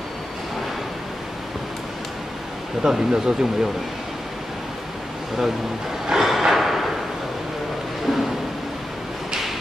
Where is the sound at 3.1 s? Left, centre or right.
Right.